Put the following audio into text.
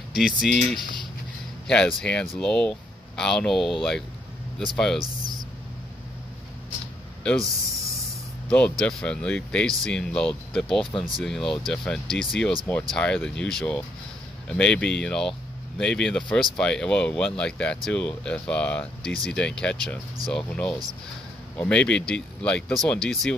DC, he had his hands low. I don't know, like, this fight was, it was a little different. Like, they seemed a little, they both of them seemed a little different. DC was more tired than usual. And maybe, you know, maybe in the first fight, it went like that too if DC didn't catch him. So who knows? Or maybe, like this one, DC